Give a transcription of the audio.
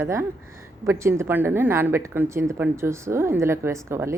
కదా. ఇప్పుడు చింతపండుని నానబెట్టుకున్న చింతపండు జ్యూసు ఇందులోకి వేసుకోవాలి.